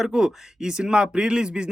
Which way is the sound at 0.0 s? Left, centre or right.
Centre.